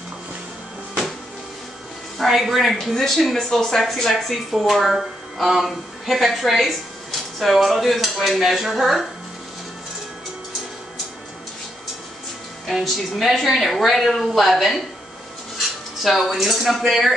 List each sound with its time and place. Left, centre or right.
2.1 s a woman's voice: centre
12.8 s a woman's voice: centre
16.0 s a woman's voice: centre